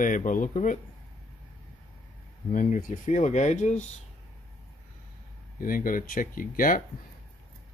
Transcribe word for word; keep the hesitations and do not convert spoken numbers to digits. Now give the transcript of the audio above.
There by the look of it. And then with your feeler gauges, you then got to check your gap.